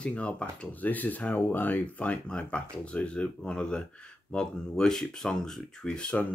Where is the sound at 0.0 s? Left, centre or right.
Centre.